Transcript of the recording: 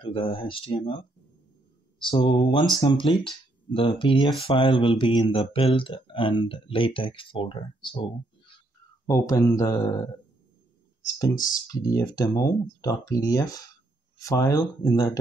To the HTML. So once complete, the PDF file will be in the build and LaTeX folder. So open the Sphinx PDF demo.pdf file in the